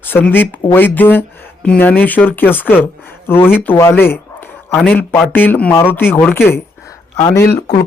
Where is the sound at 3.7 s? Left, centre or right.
Left.